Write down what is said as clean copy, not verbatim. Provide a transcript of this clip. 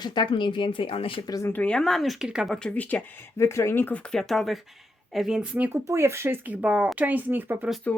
Że tak mniej więcej one się prezentują. Ja mam już kilka oczywiście wykrojników kwiatowych, więc nie kupuję wszystkich, bo część z nich po prostu